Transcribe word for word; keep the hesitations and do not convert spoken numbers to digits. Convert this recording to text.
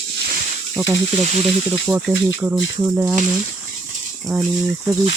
हो का, इकडं पुढं इकडं कॉप्या हे करून ठेवलंय आणून आणि सगळी.